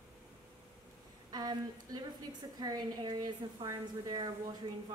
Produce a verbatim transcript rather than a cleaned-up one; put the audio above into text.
Um, liver flukes occur in areas and farms where there are watery environments.